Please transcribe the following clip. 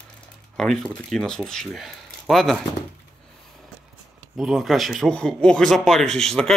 А у них только такие насосы шли. Ладно. Буду накачивать. Ох, ох и запарюсь сейчас накачивать.